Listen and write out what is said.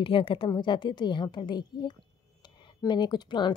सीढ़ियाँ ख़त्म हो जाती है। तो यहाँ पर देखिए मैंने कुछ प्लांट्स।